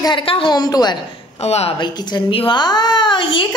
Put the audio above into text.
घर का home tour. वाह भाई किचन भी वाह, ये।